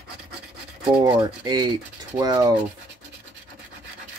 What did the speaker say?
4, 8, 12.